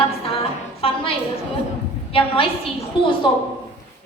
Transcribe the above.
รักษาฝันไว้ก็คือ อย่างน้อยสี่คู่ศพ